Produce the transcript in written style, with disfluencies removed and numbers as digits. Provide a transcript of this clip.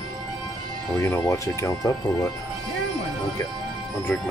Are we gonna watch it count up or what? Yeah, why not? Okay. I'll drink my.